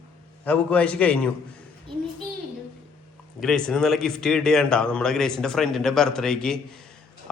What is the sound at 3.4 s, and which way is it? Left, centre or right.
Speech, centre.